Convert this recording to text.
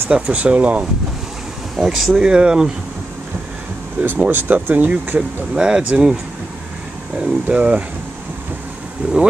Stuff for so long. Actually, there's more stuff than you could imagine, and.